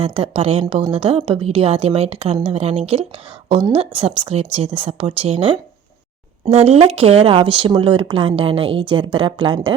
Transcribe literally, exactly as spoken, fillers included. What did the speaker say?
പറയാൻ പോകുന്നത്. അപ്പോൾ വീഡിയോ ആദ്യമായിട്ട് കാണുന്നവരാണെങ്കിൽ ഒന്ന് സബ്സ്ക്രൈബ് ചെയ്ത് സപ്പോർട്ട് ചെയ്യണേ. നല്ല കെയർ ആവശ്യമുള്ള ഒരു പ്ലാന്റാണ് ഈ ജെർബറ പ്ലാന്റ്.